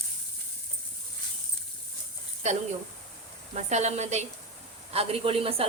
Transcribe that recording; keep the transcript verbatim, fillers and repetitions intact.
घालून घेऊ. मसाल्यामध्ये आगरी कोळी मसाला.